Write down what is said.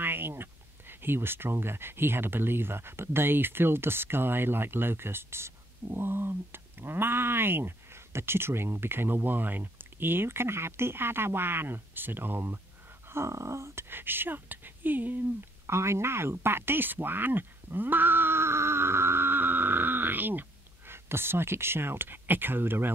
He was stronger. He had a believer, but they filled the sky like locusts. Want. Mine! The chittering became a whine. You can have the other one, said Om. Hard shut in. I know, but this one, mine! The psychic shout echoed around.